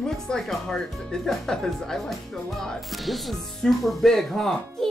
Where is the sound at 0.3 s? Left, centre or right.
Centre.